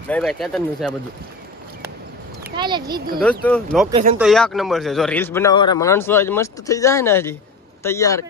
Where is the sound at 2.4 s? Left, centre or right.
Centre.